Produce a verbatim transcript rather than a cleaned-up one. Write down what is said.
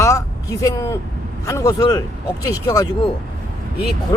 기생하는 것을 억제시켜 가지고 이.